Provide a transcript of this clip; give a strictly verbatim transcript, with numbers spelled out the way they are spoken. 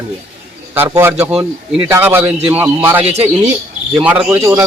নিয়ে। তারপর যখন ইনি টাকা পাবেন, যে মা- মারা গেছে, ইনি যে মার্ডার করেছে ওনার।